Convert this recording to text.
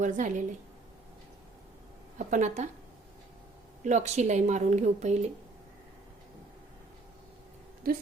झालेलं आहे. आपण आता लॉक शिलाई मारून घेऊ पहिले.